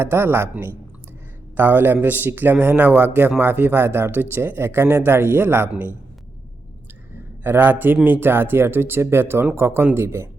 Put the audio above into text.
লাভ নেই। তাহলে আমরা শিখলাম হেনা ওয়াগ্গেফ মাফি ফায়দা অর্থ হচ্ছে এখানে দাঁড়িয়ে লাভ নেই। রাতিব মিতা আতি অর্থ হচ্ছে বেতন কখন দিবে।